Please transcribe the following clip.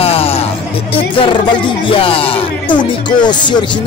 De Edgar Valdivia, únicos y originales.